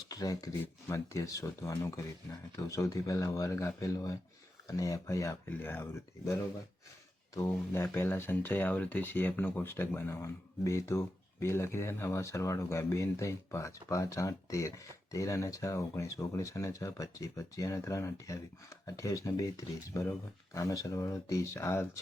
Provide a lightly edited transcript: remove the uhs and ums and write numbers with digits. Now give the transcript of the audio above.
Track રીત મધ્યસ્થ શોધવાનું કઈ રીતના? તો સૌથી પહેલાં વર્ગ આપેલો હોય અને એફઆઈ આપેલી હોય આવૃત્તિ, બરોબર? તો પહેલાં સંચય આવૃત્તિ સીએફનું કોષ્ટક બનાવવાનું. બે તો બે લખી દે. હવે સરવાળો કરે. 2 ને 3 5, 5 8 13, 13 અને 6 19, 19 અને 6 25, 25 અને 3 28, 28 ને 2 30, બરોબર? આનો સરવાળો 30. આ.